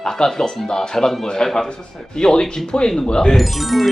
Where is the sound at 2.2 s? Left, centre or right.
Left.